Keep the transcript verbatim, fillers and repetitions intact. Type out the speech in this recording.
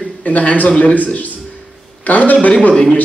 In the hands of lyricists. ಕನ್ನಡದಲ್ಲಿ ಬರಿಬೋದು, English.